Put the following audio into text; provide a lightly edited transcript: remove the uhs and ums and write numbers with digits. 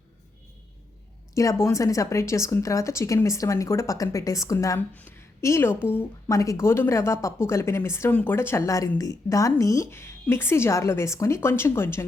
ఇలా బోన్స్ అన్ని సపరేట్ చేసుకున్న తర్వాత చికెన్ మిశ్రమాన్ని కూడా పక్కన పెట్టేసుకుందాం. ఈలోపు మనకి గోధుమ రవ్వ పప్పు కలిపిన మిశ్రమం కూడా చల్లారింది. దాన్ని మిక్సీ జార్లో వేసుకొని కొంచెం కొంచెం.